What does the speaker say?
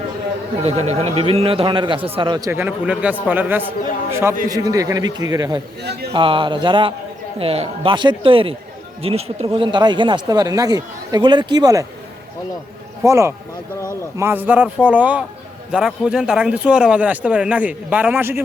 দেখেন এখানে বিভিন্ন ধরনের গাছের চারা হচ্ছে, এখানে ফুলের গাছ, ফলের গাছ সব কিছু কিন্তু এখানে বিক্রি করে হয়। আর যারা বাঁশের তৈরি জিনিসপত্র খোঁজেন তারা এখানে আসতে পারেন নাকি? এগুলোর কি বলে? ফল, মাছ ধরার ফল যারা খোঁজেন তারা কিন্তু চৌয়ারা বাজারে আসতে পারেন নাকি? 12 মাসে কি?